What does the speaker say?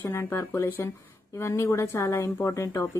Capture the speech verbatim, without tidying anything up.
And percolation ఇవన్నీ కూడా చాలా ఇంపార్టెంట్ టాపిక్స్.